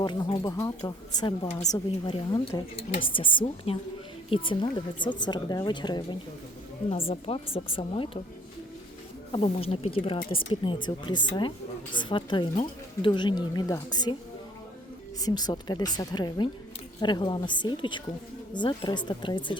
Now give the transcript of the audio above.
Чорного багато, це базові варіанти. Ось ця сукня і ціна 949 гривень. На запах з оксамиту. Або можна підібрати спідницю плісе з фатину довжині мідаксі 750 гривень, реглан в сіточку за 330.